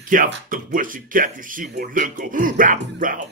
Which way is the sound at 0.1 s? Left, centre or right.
Right.